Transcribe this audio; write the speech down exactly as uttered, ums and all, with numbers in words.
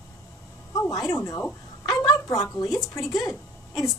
Oh, I don't know. I like broccoli. It's pretty good. And it's